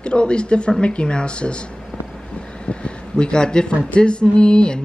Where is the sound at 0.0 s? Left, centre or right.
Left.